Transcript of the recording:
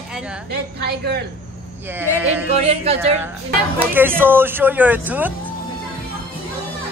And that Thai girl. Yeah. In Korean culture. Okay, so show your tooth.